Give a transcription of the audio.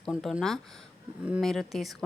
తీసుకుంటున్నా. మీరు తీసుకు.